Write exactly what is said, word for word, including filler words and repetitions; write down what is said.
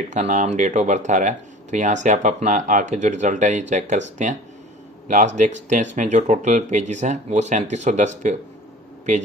का नाम, date of birth आ रहा है। तो यहाँ से आप अपना आके जो रिजल्ट है ये चेक कर सकते हैं। लास्ट देख सकते हैं इसमें जो टोटल पेजेस हैं वो सैंतीस सौ दस पेज।